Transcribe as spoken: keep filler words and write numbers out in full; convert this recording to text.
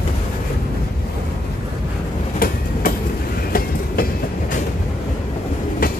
(no speech)